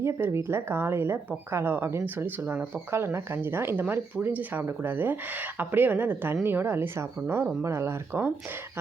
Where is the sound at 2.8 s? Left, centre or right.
Right.